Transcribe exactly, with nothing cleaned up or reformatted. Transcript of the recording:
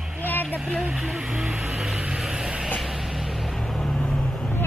Yeah, the blue, blue, blue.